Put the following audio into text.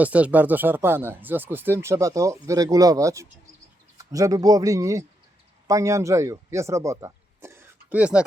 Jest też bardzo szarpane. W związku z tym trzeba to wyregulować, żeby było w linii. Panie Andrzeju, jest robota. Tu jest.